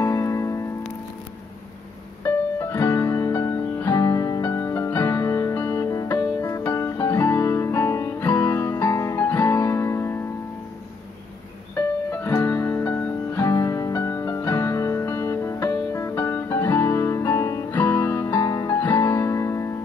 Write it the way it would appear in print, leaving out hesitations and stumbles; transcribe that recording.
(no speech)